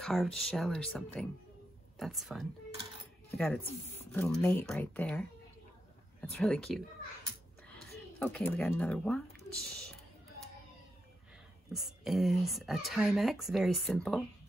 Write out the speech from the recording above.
Carved shell or something. That's fun. We got its little mate right there. That's really cute. Okay, we got another watch. This is a Timex, very simple.